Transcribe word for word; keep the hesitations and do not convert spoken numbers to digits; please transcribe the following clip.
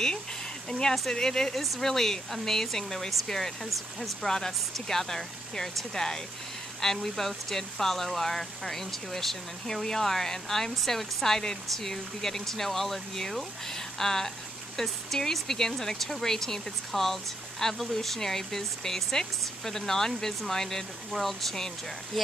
And yes, it, it is really amazing the way Spirit has, has brought us together here today. And we both did follow our, our intuition, and here we are. And I'm so excited to be getting to know all of you. Uh, the series begins on October eighteenth. It's called Evolutionary Biz Basics for the Non-Biz-Minded World Changer.